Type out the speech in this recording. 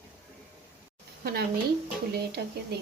এখন আমি খুলে এটাকে।